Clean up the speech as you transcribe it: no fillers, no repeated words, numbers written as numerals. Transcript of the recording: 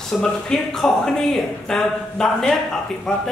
សមត្ថភាពខុសគ្នាតាមដាក់អ្នកអភិវឌ្ឍ។